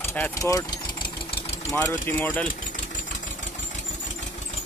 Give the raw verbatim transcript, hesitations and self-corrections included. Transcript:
Escort Maruti model.